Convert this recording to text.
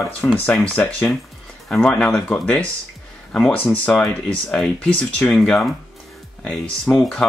It's from the same section, and right now they've got this, and what's inside is a piece of chewing gum, a small card.